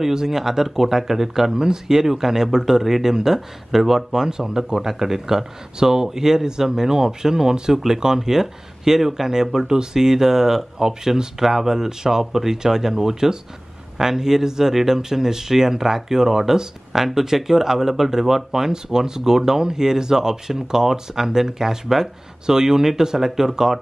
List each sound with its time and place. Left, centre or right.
0.0 s speech: centre
1.5 s speech: right